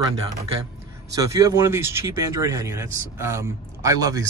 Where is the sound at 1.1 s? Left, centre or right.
Centre.